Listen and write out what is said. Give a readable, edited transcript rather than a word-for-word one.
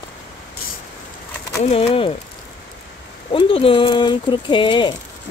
오늘 온도는 그렇게.